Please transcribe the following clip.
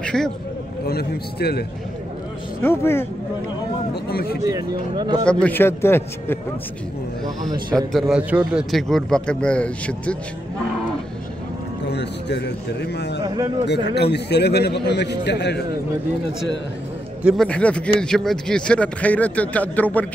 فيهم؟ عطاونا فيهم 6000. شوفي. باقا ما شدت. باقا ما شدتش مسكين. هاد الرجل تيقول باقي ما شدتش. عطاونا 6000 دري ما قالك عطاوني 6000، أنا باقي ما شفت حاجة. مدينة ديما حنا في جمعة كيسر هاد الخيرات تاع الدروبه.